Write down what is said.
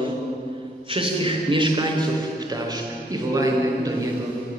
Wszystkich mieszkańców ptaszk i wołajmy do Niego.